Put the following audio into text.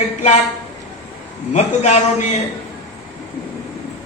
કેટલાક મતદારોની.